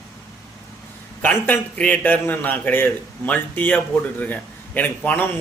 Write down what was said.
Content கிரியேட்டர்னு நான் கிடையாது, மல்டியாக போட்டுட்ருக்கேன். எனக்கு பணம்.